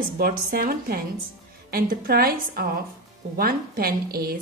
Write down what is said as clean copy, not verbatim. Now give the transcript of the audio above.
Has bought 7 pens and the price of one pen is.